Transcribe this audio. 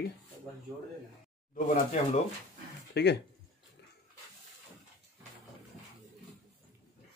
बस जोड़ देना। दो बनाते हैं हम लोग, ठीक है।